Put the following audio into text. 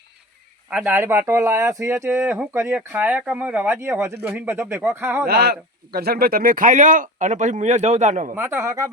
આ દાળ બાટો લાયા છીએ તે શું કરીએ? ખાયા કે અમે રવા દઈએ? હોજે ડોહીને બધો ભેગો ખાહો. ના કરશનભાઈ, તમે ખાઈ લો અને પછી હું જઉં તાનો. માં તો હકા.